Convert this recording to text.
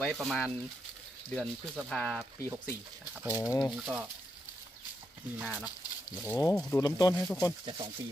ไว้ประมาณเดือนพฤษภาปี 64นะครับ โอ้ นี้ก็มีนาเนาะ โอ้ดูลำต้นให้ทุกคน จะ2 ปี